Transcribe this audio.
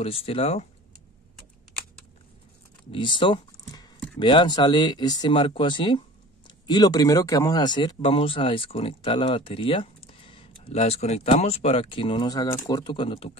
Por este lado. Listo. Vean, sale este marco así. Y lo primero que vamos a hacer, vamos a desconectar la batería. La desconectamos para que no nos haga corto cuando toquemos.